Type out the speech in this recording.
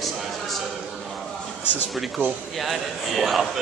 This is pretty cool. Yeah, it is. Wow.